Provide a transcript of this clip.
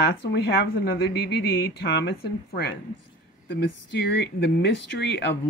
Last one we have is another DVD, Thomas and Friends, The Mystery of